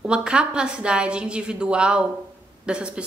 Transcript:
Uma capacidade individual dessas pessoas.